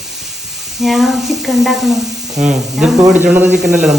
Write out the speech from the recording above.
ഞാൻ ചിക്കൻ ഉണ്ടാക്കണു. ഇതിപ്പോ മേടിച്ചോണ്ടത് ചിക്കൻ അല്ലേ?